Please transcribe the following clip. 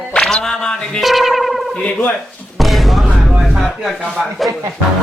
มามามาเด็กๆเด็กๆด้วย แม่ขอ500ค่าเตือนกลับบ้าน